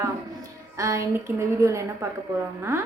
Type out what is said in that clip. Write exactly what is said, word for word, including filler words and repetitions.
இன்றைக்கி இந்த வீடியோவில் என்ன பார்க்க போகிறோம்னா.